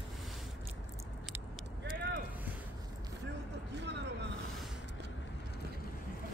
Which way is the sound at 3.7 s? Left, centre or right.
Right.